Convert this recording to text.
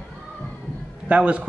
That was